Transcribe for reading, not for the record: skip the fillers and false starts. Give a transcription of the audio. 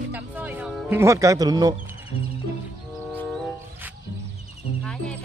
จำซอยเนาะ นอนกลางถนนเนาะ ขาใหญ่ไ